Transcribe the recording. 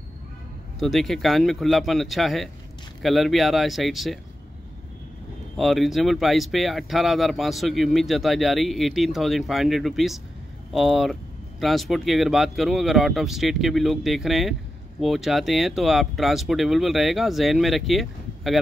तो देखिए कान में खुलापन अच्छा है, कलर भी आ रहा है साइड से, और रीज़नेबल प्राइस पे 18,500 की उम्मीद जताई जा रही, 18,500 रुपीज़। और ट्रांसपोर्ट की अगर बात करूं, अगर out of state के भी लोग देख रहे हैं, वो चाहते हैं तो आप ट्रांसपोर्ट अवेलेबल रहेगा, जहन में रखिए। अगर।